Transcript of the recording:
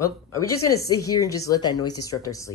Well, are we just gonna sit here and just let that noise disrupt our sleep?